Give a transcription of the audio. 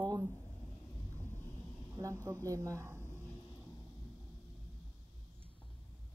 Phone. Walang problema.